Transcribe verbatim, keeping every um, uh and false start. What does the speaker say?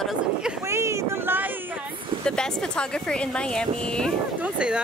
Photos of you. Wait, the light. The best photographer in Miami. Don't say that.